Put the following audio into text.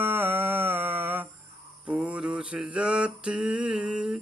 পুরুষ জাতি।